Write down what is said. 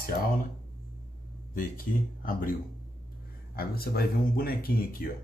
Né? Veio aqui, abriu. Aí você vai ver um bonequinho aqui, ó.